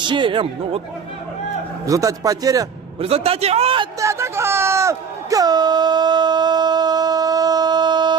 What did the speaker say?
Ну вот, в результате потеря. В результате... Вот это гол! Гол!